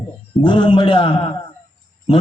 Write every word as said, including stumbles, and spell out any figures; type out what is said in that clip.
ગુરુ મળ્યા.